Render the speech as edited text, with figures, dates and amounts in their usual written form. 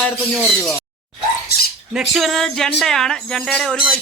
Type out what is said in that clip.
1500 രൂപ. നെക്സ്റ്റ് വരുന്നത് ജണ്ടയാണ്. ജണ്ടയുടെ ഒരു വയസ്സ്.